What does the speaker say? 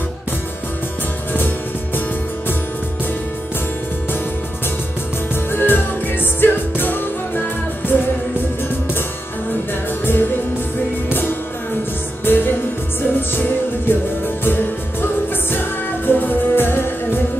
Locust took over my brain. I'm not living free, I'm just living so chill with your kid. Hope I saw one.